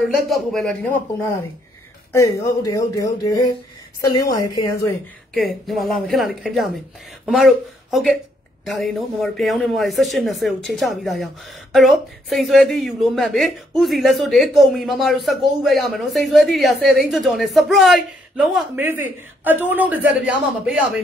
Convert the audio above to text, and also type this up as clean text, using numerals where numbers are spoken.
လက်တော့ဖို့ပဲလွယ်ဒီနေ့မှပုံထားတာလေ။အေးဟုတ်တယ်ဟုတ်တယ်ဟုတ်တယ်။စလင်းဝါရဲ့ခရမ်းဆွဲကဲဒီမှာလာမယ်ခဏလေးခိုင်းပြမယ်မမတို့။ဟုတ်ကဲ့ဒါလေးနော်မမတို့ပြန်ရောက်နေမမတို့18 20ကိုခြေချပြီးသားရအောင်။အဲ့တော့စိန်ဆွဲသီးယူလို့မှတ်ပြီ။ဥစီလက်စွပ်တွေကုန်ပြီမမတို့19ဦးပဲရမယ်နော်။စိန်ဆွဲသီးတွေက10သိန်းကြော်ကြော်နဲ့ surprise လုံးဝ amazing အတိုးနှုံးတစ်ချက်တပြားမှမပေးရပဲ။